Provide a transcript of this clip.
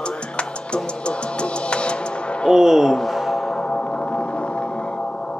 Oh.